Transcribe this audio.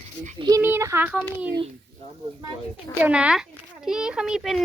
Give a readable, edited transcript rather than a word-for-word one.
ที่นี่นะคะเขามี เดี๋ยวนะ ที่นี่เขามีเป็น